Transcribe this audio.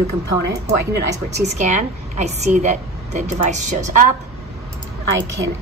Component, or I can do an I2C scan. I see that the device shows up. I can